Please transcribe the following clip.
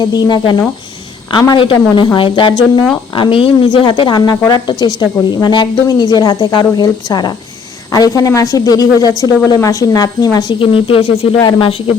দিই না কেন, আমার এটা মনে হয়, যার জন্য আমি নিজের হাতে রান্না করারটা চেষ্টা করি, মানে একদমই নিজের হাতে, কারোর হেল্প ছাড়া। আর এখানে মাসির দেরি হয়ে যাচ্ছিলো বলে মাসির নাতনি মাসিকে নিতে এসেছিলো, আর মাসিকে।